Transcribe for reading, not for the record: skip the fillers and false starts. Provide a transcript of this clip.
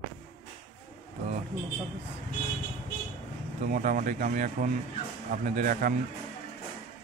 তো মোটামুটি আমি এখন আপনাদের এখন।